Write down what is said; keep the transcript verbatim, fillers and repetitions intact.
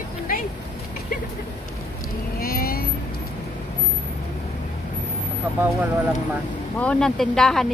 Makabawal walang mas. Mao nang tindahan.